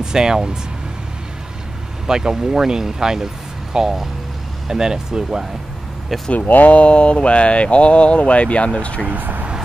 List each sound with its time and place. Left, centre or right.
0.0 s speech: centre
2.0 s speech: centre
6.4 s speech: left
9.0 s speech: right